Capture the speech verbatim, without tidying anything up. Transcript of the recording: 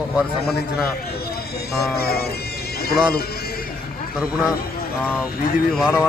వారికి సంబంధించిన ఆ, కులాలు తరపున ఆ, వీధి వాడ.